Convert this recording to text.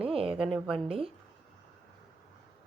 వేగనివ్వండి.